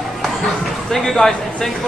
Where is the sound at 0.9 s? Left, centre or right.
Centre.